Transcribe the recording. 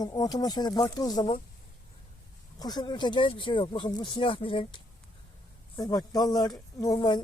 Ortama şöyle baktığınız zaman kuşun ürkeceği hiçbir şey yok. Bakın bu siyah bir renk. Bak dallar normal.